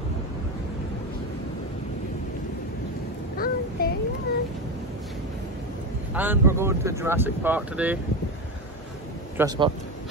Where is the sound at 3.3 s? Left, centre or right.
Left.